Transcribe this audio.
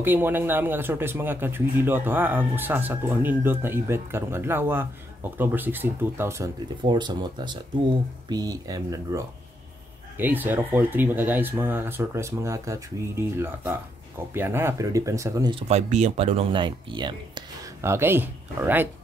Okay, mo nang na mga kasortes, mga ka-3D Lotto ha, ang usa sa tuang nindot na ibet karong adlaw, October 16, 2024 sa mota sa 2 PM na draw. Okay, 043 mga guys, mga kasortes, mga ka-3D Lotto. Kopya na, pero depensa to ni sa 5 PM padulong 9 PM. Okay, alright.